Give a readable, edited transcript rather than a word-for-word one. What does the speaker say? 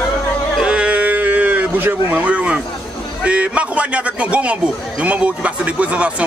E bouje pou mwen, bouje pou mwen. E m akonpanye avèk yon gwo manbo, yon manbo ki pase de prezantasyon.